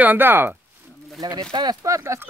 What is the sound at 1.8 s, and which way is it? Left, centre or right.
Speech, right.